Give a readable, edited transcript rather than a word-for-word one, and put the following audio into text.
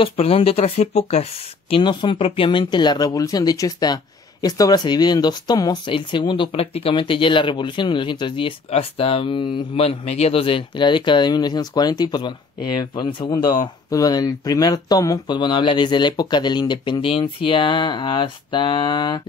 Perdón, de otras épocas que no son propiamente la revolución. De hecho, esta obra se divide en dos tomos. El segundo prácticamente ya es la revolución, 1910 hasta, bueno, mediados de la década de 1940. Y pues bueno, el segundo, pues bueno, el primer tomo, pues bueno, habla desde la época de la independencia hasta